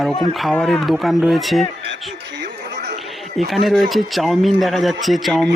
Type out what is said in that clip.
রকম খাবারের দোকান রয়েছে। এখানে রয়েছে চাউমিন দেখা যাচ্ছে, চাউমিন।